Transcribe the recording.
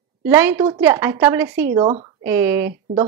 La industria ha establecido dos